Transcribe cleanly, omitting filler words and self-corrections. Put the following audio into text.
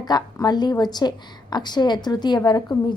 మళ్ళీ వచ్చే అక్షయ తృతీయ వరకు మీ.